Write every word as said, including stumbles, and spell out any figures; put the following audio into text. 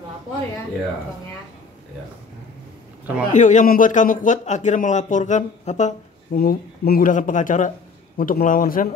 Melapor ya, Iya. Bang ya. Ya. Yuk, yang membuat kamu kuat akhirnya melaporkan apa menggunakan pengacara untuk melawan Sen.